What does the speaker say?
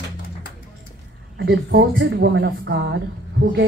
A devoted woman of God who gave